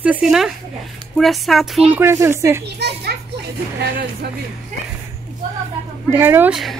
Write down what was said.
না, পুরা ছাদ ফুল করে ফেলছে। ঢেঁড়স।